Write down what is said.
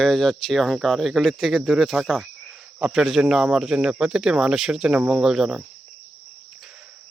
হয়ে যাচ্ছি, অহংকার, এগুলির থেকে দূরে থাকা আপনার জন্য, আমার জন্য, প্রতিটি মানুষের জন্য মঙ্গলজনক।